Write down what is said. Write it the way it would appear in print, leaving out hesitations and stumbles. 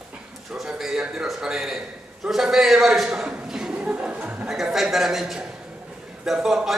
Sose féljen, Piroska néni! Sose féljen, Mariska! Nekem fegyverem nincsen. De van.